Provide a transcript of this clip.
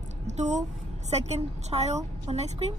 Two second child, one ice cream.